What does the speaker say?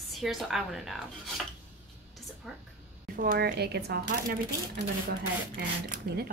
Here's what I want to know. Does it work? Before it gets all hot and everything, I'm gonna go ahead and clean it